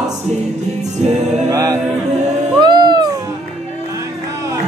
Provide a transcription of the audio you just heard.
Right.